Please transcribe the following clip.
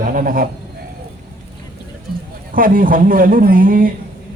อแล้วนะครับ ข้อดีของเรือรุ่นนี้